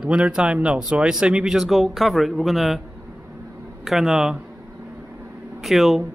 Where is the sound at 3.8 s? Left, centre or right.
Centre.